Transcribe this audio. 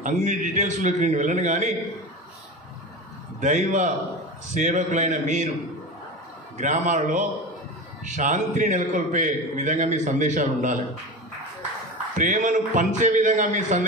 అన్ని డీటెయిల్స్లోకి నేను వెళ్ళను, కానీ దైవ సేవకులైన మీరు గ్రామాలలో శాంతిని నెలకొల్పే విధంగా మీ సందేశాలు ఉండాలి, ప్రేమను పంచే విధంగా మీ సందేశాలు.